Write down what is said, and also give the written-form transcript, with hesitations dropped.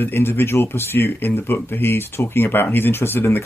Individual pursuit in the book that he's talking about, and he's interested in the